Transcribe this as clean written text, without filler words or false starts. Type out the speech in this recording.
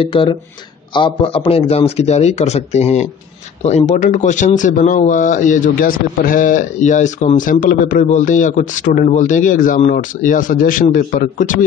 देखकर आप अपने एग्जाम्स की तैयारी कर सकते हैं। तो इम्पोर्टेंट क्वेश्चन से बना हुआ ये जो गैस पेपर है, या इसको हम सैम्पल पेपर भी बोलते हैं, या कुछ स्टूडेंट बोलते हैं कि एग्जाम नोट्स या सजेशन पेपर, कुछ भी।